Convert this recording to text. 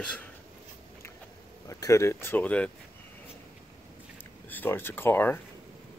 I cut it so that it starts the car.